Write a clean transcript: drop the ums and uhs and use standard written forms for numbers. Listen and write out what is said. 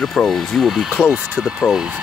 The pros. You will be close to the pros.